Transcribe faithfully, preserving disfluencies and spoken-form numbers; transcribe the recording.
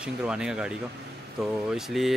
करवाने का गाड़ी को, तो इसलिए।